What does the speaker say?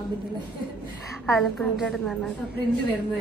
അതിൽ പ്രിന്റഡ് എന്ന് പറഞ്ഞാൽ പ്രിന്റ് വരുന്നത്.